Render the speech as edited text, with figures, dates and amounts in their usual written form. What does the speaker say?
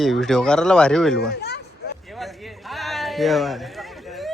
Video करायला भारी होईल पण. ये बाय.